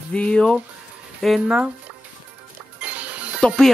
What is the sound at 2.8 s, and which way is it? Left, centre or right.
Music, right.